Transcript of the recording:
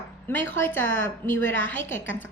ไม่ค่อยจะมีเวลาให้แก่กันสัก